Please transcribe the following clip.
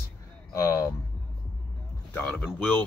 Donovan Wilson.